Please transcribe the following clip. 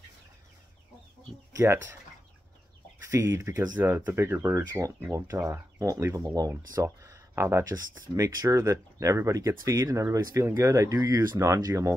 get feed because the bigger birds won't leave them alone. So that just makes sure that everybody gets feed and everybody's feeling good. I do use non-GMO